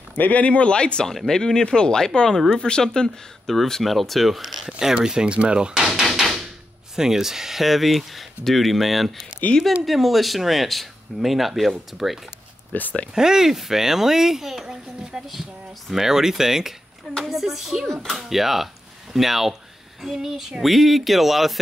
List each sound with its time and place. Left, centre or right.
0.2 s speech: left
1.0 s speech: centre
3.8 s speech: centre
5.0 s speech: right
6.0 s door: centre
7.0 s speech: centre
12.7 s speech: left
13.1 s speech: centre